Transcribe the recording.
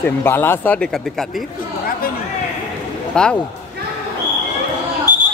Seng balasa dekat-dekat itu. Berapa ini? Tahu.